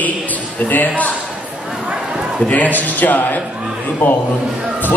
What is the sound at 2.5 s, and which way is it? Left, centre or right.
Speech, left.